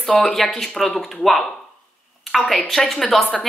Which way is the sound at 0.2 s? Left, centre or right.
Centre.